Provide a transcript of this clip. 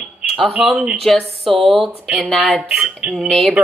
A home just sold in that neighborhood.